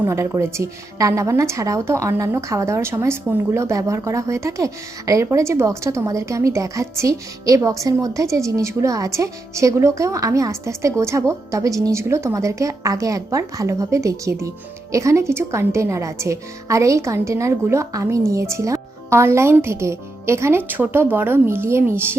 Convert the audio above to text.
Order করেছি। রান্নাবান্না ছাড়াও তো অন্যান্য খাওয়া দাওয়ার সময় স্পুনগুলো ব্যবহার করা হয়ে থাকে। আর এরপরে যে বক্সটা তোমাদেরকে আমি দেখাচ্ছি, এই বক্সের মধ্যে যে জিনিসগুলো আছে সেগুলোকেও আমি আস্তে আস্তে গোছাবো, তবে জিনিসগুলো তোমাদেরকে আগে একবার ভালোভাবে দেখিয়ে দিই। এখানে কিছু কন্টেনার আছে, আর এই কন্টেনারগুলো আমি নিয়েছিলাম অনলাইন থেকে। এখানে ছোট বড় মিলিয়ে মিশিয়ে।